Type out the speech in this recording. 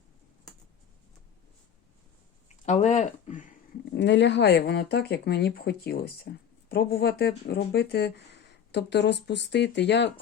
Але не лягає воно так, як мені б хотілося. Пробувати робити, тобто розпустити. Я